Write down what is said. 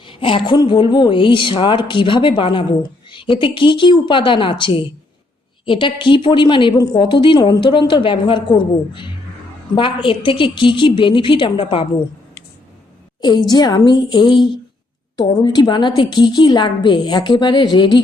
এখন বলবো এই সার কিভাবে বানাবো, এতে কি কি উপাদান আছে, এটা কি পরিমাণ এবং কতদিন অন্তর অন্তর ব্যবহার করব, বা এর থেকে কি কি বেনিফিট আমরা পাবো। এই যে আমি এই তরলটি বানাতে কি কি লাগবে একেবারে রেডি।